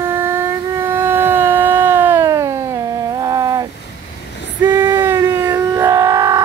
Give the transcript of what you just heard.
City.